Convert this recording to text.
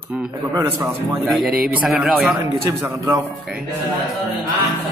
Equipnya udah spell semua, jadi bisa ngedraw ya. NGC bisa ngedraw. Oke.